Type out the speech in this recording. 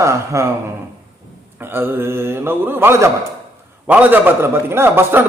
அது என்ன ஊர், வாலாஜாபாத்தில் பார்த்தீங்கன்னா பஸ் ஸ்டாண்டு.